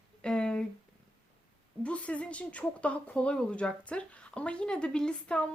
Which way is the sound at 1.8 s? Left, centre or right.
Left.